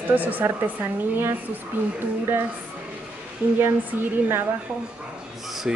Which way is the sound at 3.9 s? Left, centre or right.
Right.